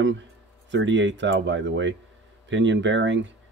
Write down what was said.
38 thou, by the way, pinion bearing.